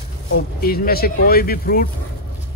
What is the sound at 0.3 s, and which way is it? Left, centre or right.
Speech, left.